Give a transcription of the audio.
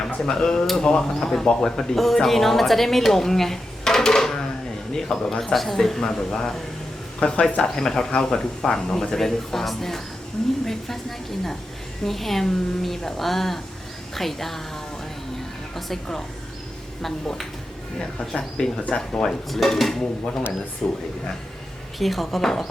ใช่ไหมเออเพราะว่าเขาทำเป็นบล็อกไว้พอดี เออดีเนาะมันจะได้ไม่ล้มไง ใช่นี่เขาแบบว่าจัดเซตมาแบบว่า ค่อยๆจัดให้มันเท่าๆกับทุกฝั่งเนาะมันจะได้ไม่คว่ำ เนี่ยค่ะนี่ breakfast น่ากินอ่ะ มีแฮม มีแบบว่าไข่ดาวอะไรอย่างเงี้ย แล้วก็ไส้กรอกมันบด เนี่ยเขาจัดเป็นเขาจัดบ่อยเขาเลยรู้มุมว่าตรงไหนมันสวยนะ พี่เขาก็แบบว่า